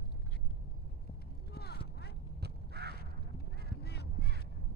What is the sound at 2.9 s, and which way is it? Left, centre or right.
Honk, left.